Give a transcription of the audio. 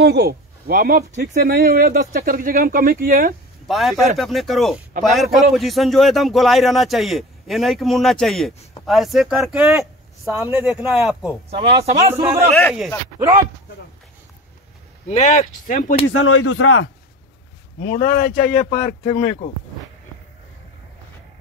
को warm up ठीक से नहीं हुए, 10 चक्कर की जगह हम कम ही किए हैं। बाएं पैर पे अपने करो, पैर का पोजीशन जो है एकदम गोलाई रहना चाहिए, ये नहीं कि मुड़ना चाहिए। ऐसे करके सामने देखना है आपको। सवाल शुरू करो। Next same position वही दूसरा, मुड़ना नहीं चाहिए पैर ठेकने को।